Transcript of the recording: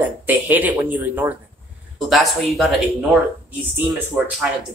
They hate it when you ignore them. So that's why you gotta ignore these demons who are trying to